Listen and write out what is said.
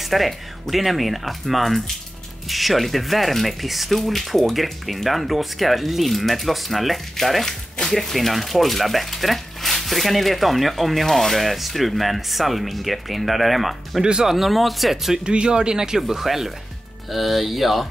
Det. Och det är nämligen att man kör lite värmepistol på grepplindan. Då ska limmet lossna lättare och grepplindan hålla bättre. Så det kan ni veta om ni har strul med en Salming-grepplinda där hemma. Men du sa att normalt sett så du gör dina klubbor själv. Ja.